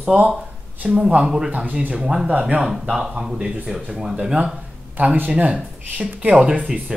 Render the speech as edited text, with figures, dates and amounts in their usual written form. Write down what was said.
신문 광고를 당신이 제공한다면, 나 광고 내주세요. 제공한다면 당신은 쉽게 얻을 수 있어요.